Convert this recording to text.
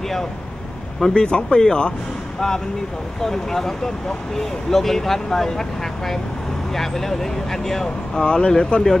เดียว มันมี2 ปีเหรอ ป่ามันมีสองต้น มันมี ครับ สองต้น2 ปี ลมมันพัดไป ลมพัดหักไปยาไปแล้วเหลืออยู่อันเดียว อ๋อเลยเหลือต้นเดียว